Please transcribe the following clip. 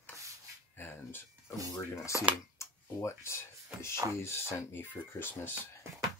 And we're going to see what she's sent me for Christmas.